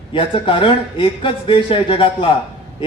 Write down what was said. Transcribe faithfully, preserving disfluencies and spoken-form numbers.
याचं कारण एकच देश आहे जगातला.